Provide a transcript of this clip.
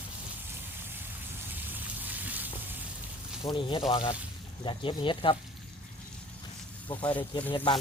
ช่วงนี้เห็ดออกครับ อยากเก็บเห็ดครับ บ่ค่อยได้เก็บเห็ดบ้าน